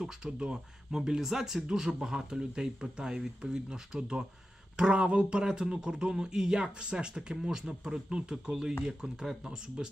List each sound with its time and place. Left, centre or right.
0.0 s speech: centre